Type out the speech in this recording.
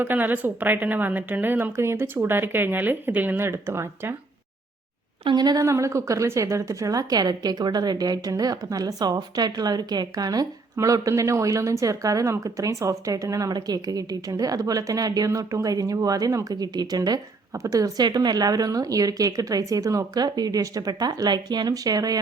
ഒക്കെ നല്ല സൂപ്പറായിട്ട് തന്നെ വന്നിട്ടുണ്ട്. നമുക്ക് ഇനി ഇത് ചൂടാറി കഴിഞ്ഞാൽ ഇതിൽ നിന്ന് എടുത്ത് മാറ്റാം. അങ്ങനെ തന്നെ നമ്മൾ കുക്കറിൽ ചെയ്തെടുത്തിട്ടുള്ള ക്യാരറ്റ് കേക്ക് ഇവിടെ റെഡി ആയിട്ടുണ്ട്. അപ്പോൾ നല്ല സോഫ്റ്റ് ആയിട്ടുള്ള ഒരു കേക്കാണ്. നമ്മൾ ഒട്ടും തന്നെ ഓയിലൊന്നും ചേർക്കാതെ നമുക്ക് ഇത്രയും സോഫ്റ്റ് ആയിട്ട് തന്നെ നമ്മുടെ കേക്ക് കിട്ടിയിട്ടുണ്ട്. അതുപോലെ തന്നെ അടിയൊന്നും ഒട്ടും കരിഞ്ഞു പോവാതെ നമുക്ക് കിട്ടിയിട്ടുണ്ട്. അപ്പോൾ തീർച്ചയായിട്ടും എല്ലാവരും ഒന്ന് ഈ ഒരു കേക്ക് ട്രൈ ചെയ്ത് നോക്കുക. വീഡിയോ ഇഷ്ടപ്പെട്ടാൽ ലൈക്ക് ചെയ്യാനും ഷെയർ ചെയ്യാനും.